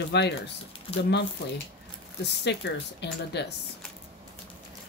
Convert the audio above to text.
Dividers, the monthly, the stickers, and the discs.